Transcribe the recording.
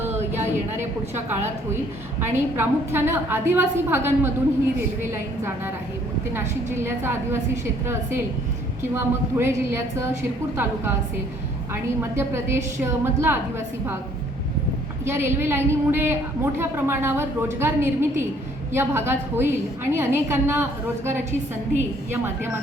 या येणाऱ्या पुढच्या काळात होईल आणि प्रामुख्यानं आदिवासी भागांमधून ही रेल्वे लाईन जाणार आहे. मग ते नाशिक जिल्ह्याचं आदिवासी क्षेत्र असेल किंवा मग धुळे जिल्ह्याचं शिरपूर तालुका असेल आणि मध्य प्रदेशमधला आदिवासी भाग, या रेल्वे लाईनीमुळे मोठ्या प्रमाणावर रोजगार निर्मिती या भागात होईल आणि अनेकांना रोजगाराची संधी या माध्यमातून.